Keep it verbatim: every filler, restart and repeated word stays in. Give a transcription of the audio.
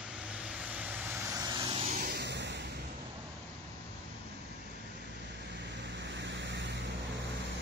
(no speech)